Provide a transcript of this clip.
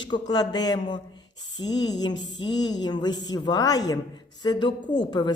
Кладемо, сієм, сієм, висіваєм, все докупи.